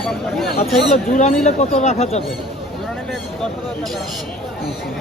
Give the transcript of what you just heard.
আচ্ছা, এগুলো জোড়া নিলে কত রাখা যাবে? জোড়া নিলে 10,000 টাকা। আচ্ছা।